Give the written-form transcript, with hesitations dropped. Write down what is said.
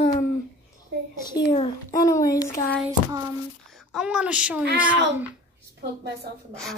Here. Anyways, guys, I want to show you something. Just poked myself in the eye.